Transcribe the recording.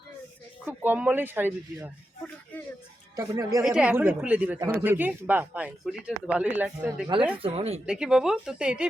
খুব কম মূল্যে শাড়ি বিক্রি হয়। এটা এখনই খুলে দিবে তোমার। দেখি, বাহ ফাইন, কুড়িটা তো ভালোই লাগছে দেখতে। ভালো তো অনেক। দেখি বাবু, তো এটাই।